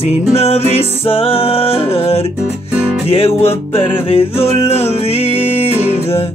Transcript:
Sin avisar, Diego ha perdido la vida.